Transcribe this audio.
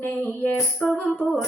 எப்பவும்.